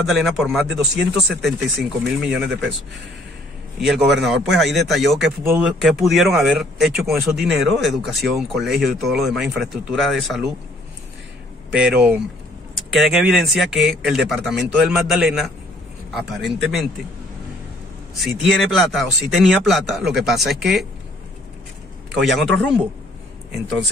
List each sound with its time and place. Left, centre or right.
0.0 s speech: centre
3.8 s speech: centre
11.7 s speech: centre
18.2 s speech: centre
22.1 s speech: centre